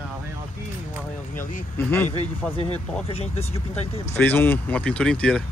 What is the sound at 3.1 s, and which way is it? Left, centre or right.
Speech, centre.